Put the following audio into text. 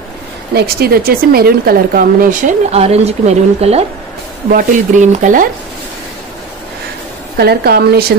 Next ఇది వచ్చేసి maroon colour combination, ఆరెంజ్కి maroon colour, bottle green colour, colour combination.